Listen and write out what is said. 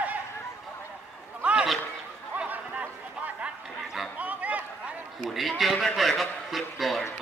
ครับ คู่นี้เจอกันบ่อยครับฟุตบอล